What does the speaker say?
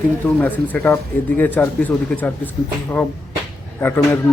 কিন্তু machine set up, এদিকে 4 piece ওদিকে 4 পিস, কিন্তু সব অ্যাটমের।